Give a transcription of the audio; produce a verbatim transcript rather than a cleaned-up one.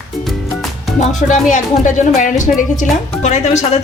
মাংসটা আমি এক ঘন্টার জন্য ম্যারিনেশনে রেখেছিলাম। কড়াইতে আমি সাদা।